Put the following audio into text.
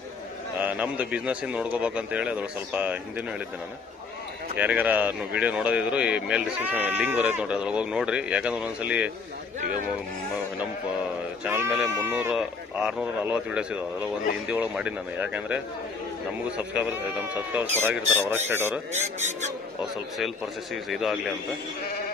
ನಮ್ಮದು ಬಿಸ್ನೆಸ್ಸಿಂದ ನೋಡ್ಕೋಬೇಕಂತ ಹೇಳಿ ಅದ್ರೊಳಗೆ ಸ್ವಲ್ಪ ಹಿಂದಿನೂ ಹೇಳಿದ್ದೆ ನಾನು. ಯಾರಿಗಾರ ವಿಡಿಯೋ ನೋಡೋದಿದ್ರು ಈ ಮೇಲ್ ಡಿಸ್ಕ್ರಿಪ್ಷನ್ ಲಿಂಕ್ ಬರುತ್ತೆ ನೋಡ್ರಿ, ಅದ್ರೊಳಗೆ ಹೋಗಿ ನೋಡ್ರಿ. ಯಾಕಂದ್ರೆ ಒಂದೊಂದ್ಸಲಿ ಈಗ ನಮ್ಮ ಚಾನಲ್ ಮೇಲೆ 300 640 ವೀಡಿಯೋಸ್ ಇದಾವೆ. ಅದ್ರೊಳಗೆ ಒಂದು ಹಿಂದಿ ಒಳಗೆ ಮಾಡಿ ನಾನು. ಯಾಕಂದರೆ ನಮಗೂ ಸಬ್ಸ್ಕ್ರೈಬರ್ಸ್, ನಮ್ಮ ಸಬ್ಸ್ಕ್ರೈಬರ್ಸ್ ಹೊರಗಿರ್ತಾರೆ, ಹೊರಗೆ ಸ್ಟೇಟ್ ಅವರು, ಅವ್ರು ಸ್ವಲ್ಪ ಸೇಲ್ ಪರ್ಚೇಸಿಸ್ ಇದು ಆಗಲಿ ಅಂತ.